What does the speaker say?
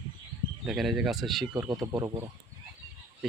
দেখেন এই যে গাছের শিকড় কত বড় বড়। এই।